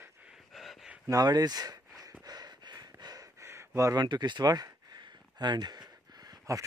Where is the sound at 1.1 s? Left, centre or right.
Right.